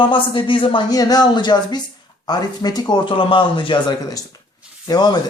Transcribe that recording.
Ortalaması dediği zaman yine ne anlayacağız biz? Aritmetik ortalama anlayacağız arkadaşlar. Devam edelim.